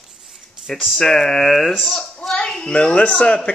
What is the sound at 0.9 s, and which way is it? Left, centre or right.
A child's voice, centre.